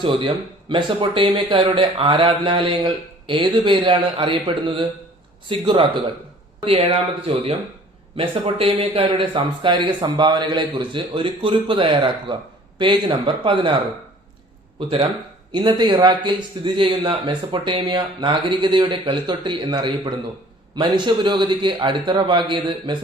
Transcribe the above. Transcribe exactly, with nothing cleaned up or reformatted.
ചോദ്യം, മെസപ്പൊട്ടേമിയക്കാരുടെ ആരാധനാലയങ്ങൾ ഏതു പേരിലാണ് അറിയപ്പെടുന്നത്? സിഗുറാത്തുകൾ. ഏഴാമത്തെ ചോദ്യം, മെസപ്പൊട്ടേമിയക്കാരുടെ സാംസ്കാരിക സംഭാവനകളെ കുറിച്ച് ഒരു കുറിപ്പ് തയ്യാറാക്കുക. പേജ് നമ്പർ പതിനാറ്. ഉത്തരം, ഇന്നത്തെ ഇറാഖിൽ സ്ഥിതി ചെയ്യുന്ന മെസപ്പൊട്ടേമിയ നാഗരികതയുടെ കളിത്തൊട്ടിൽ എന്നറിയപ്പെടുന്നു. മനുഷ്യ പുരോഗതിക്ക് അടിത്തറ പാകിയത്.